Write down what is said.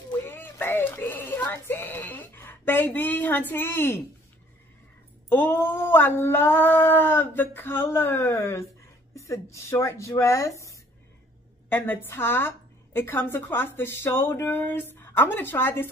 We baby hunty, baby hunty. Oh, I love the colors. It's a short dress and the top, it comes across the shoulders. I'm gonna try this.